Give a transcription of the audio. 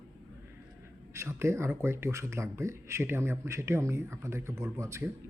সাথে আরও কয়েকটি ওষুধ লাগবে, সেটিও আমি আপনাদেরকে বলবো আজকে।